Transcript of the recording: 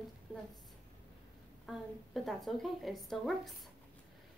But that's okay, it still works.